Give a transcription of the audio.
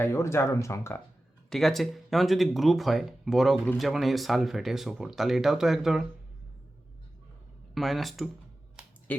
ওর জারণ সংখ্যা, ঠিক আছে? যেমন যদি গ্রুপ হয়, বড় গ্রুপ, যেমন এই সালফেট SO4, তাহলে এটাও তো এক ধরনের -2।